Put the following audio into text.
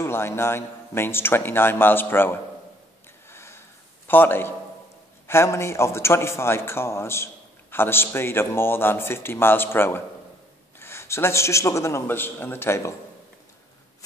Line 9 means 29 miles per hour. Part A. How many of the 25 cars had a speed of more than 50 miles per hour? So let's just look at the numbers and the table.